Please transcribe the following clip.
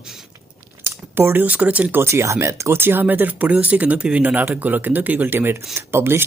Produce করেছেন কোচি আহমেদ। কোচি আহমেদের প্রডিউসে কিন্তু বিভিন্ন নাটকগুলো কিন্তু ইগল টিমের পাবলিশ।